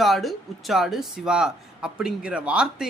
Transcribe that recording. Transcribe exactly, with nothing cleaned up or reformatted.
உச்சாடு உச்சாடு சிவா அப்படிங்கிற வார்த்தை.